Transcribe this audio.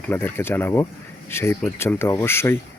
আপনাদেরকে জানাবো। সেই পর্যন্ত অবশ্যই।